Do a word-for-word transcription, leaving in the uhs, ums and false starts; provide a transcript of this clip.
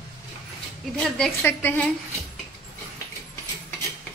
इधर देख सकते हैं।